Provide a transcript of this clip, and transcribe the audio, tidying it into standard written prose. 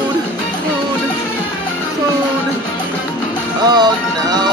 Food, food, food. Oh no.